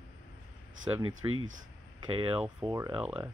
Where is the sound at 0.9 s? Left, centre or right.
Centre.